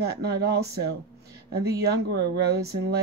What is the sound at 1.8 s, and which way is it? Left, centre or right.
Speech, right.